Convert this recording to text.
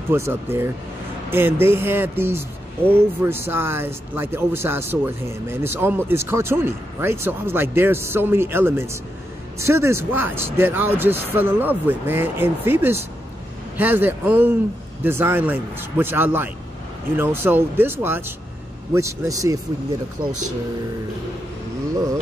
Octopus up there, and they had these oversized, like the oversized sword hand, man. It's cartoony, right? So I was like, there's so many elements to this watch that I just fell in love with, man. And Phoibos has their own design language, which I like, you know. So this watch, which let's see if we can get a closer look.